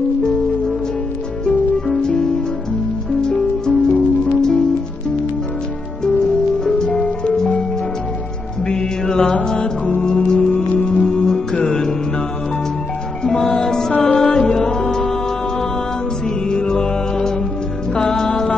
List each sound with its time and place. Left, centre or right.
3.2 s music: centre
6.6 s music: centre
8.6 s music: centre
13.2 s music: centre
16.4 s music: left